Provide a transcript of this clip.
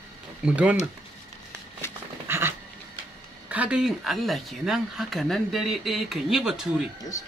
Mu ga wannan. A'a. Kaga yin Allah kenan, haka nan dare ɗaya kan yi bature.